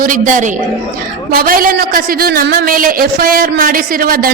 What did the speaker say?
ದೂರಿದ್ದಾರೆ. ಮೊಬೈಲನ್ನು ಕಸಿದು ನಮ್ಮ ಮೇಲೆ ಎಫ್ಐಆರ್ ಮಾಡಿಸಿರುವ.